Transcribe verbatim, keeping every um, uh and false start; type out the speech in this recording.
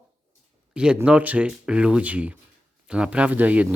Jednoczy ludzi. To naprawdę jednoczy.